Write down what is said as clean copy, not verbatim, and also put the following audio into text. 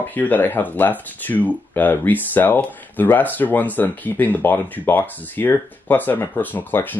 Here that I have left to resell. The rest are ones that I'm keeping, the bottom two boxes here. Plus I have my personal collection.